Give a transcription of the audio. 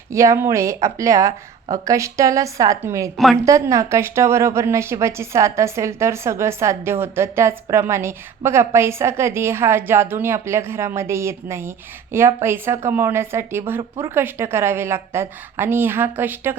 यामुळे आपल्या कष्टाला साथ मिळते. म्हणतात ना, कष्टाबरोबर नशिबाची साथ असेल तर सगळं साध्य होतं. त्याचप्रमाणे बघा, पैसा कधी हा जादूने आपल्या घरामध्ये येत नाही. या पैसा कमवण्यासाठी भरपूर कष्ट करावे लागतात आणि ह्या कष्ट.